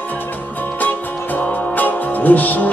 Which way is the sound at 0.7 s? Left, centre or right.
Left.